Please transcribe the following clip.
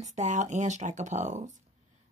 Style and strike a pose.